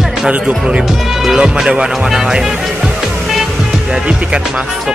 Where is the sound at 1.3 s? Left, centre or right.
Centre.